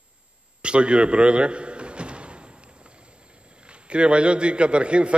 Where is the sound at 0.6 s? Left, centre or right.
Right.